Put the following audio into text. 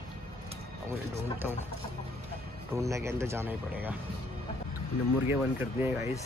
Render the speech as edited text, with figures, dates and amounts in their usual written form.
अब उन्हें ढूंढता हूँ, ढूंढने के अंदर जाना ही पड़ेगा। मैंने मुर्गे बंद कर दिए हैं गाइस।